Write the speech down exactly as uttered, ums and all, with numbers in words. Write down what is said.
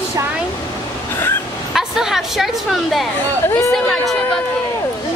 Shine. I still have shirts from them. It's in my trip bucket.